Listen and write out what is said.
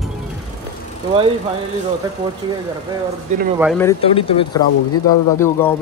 तो भाई फाइनली रोहतक पहुंच चुके हैं घर पे। और दिन में भाई मेरी तगड़ी तबीयत खराब हो गई थी, दादा दादी को गाँव।